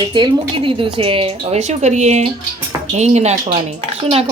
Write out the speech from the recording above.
તેલ મૂકી દીધું છે. હવે શું કરીએ? હિંગ નાખવાની. શું નાખવાની?